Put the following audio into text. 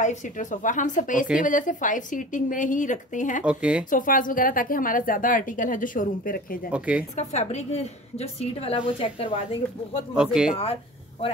5 seater sofa हम space की वजह से 5 सीटिंग में ही रखते हैं सोफाज वगैरह, ताकि हमारा ज्यादा आर्टिकल है जो शोरूम पे रखे जाए। इसका फैब्रिक जो सीट वाला वो चेक करवा देंगे, बहुत मजेदार और।